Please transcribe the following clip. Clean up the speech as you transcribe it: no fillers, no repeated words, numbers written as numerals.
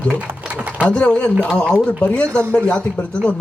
ಅಂದರೆ ಅವ್ರು ಬರೆಯೋದು ನನ್ನ ಮೇಲೆ ಯಾತಿಗೆ ಬರುತ್ತೆ ಅಂದ್ರೆ.